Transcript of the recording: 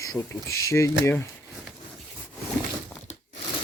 Що тут ще є?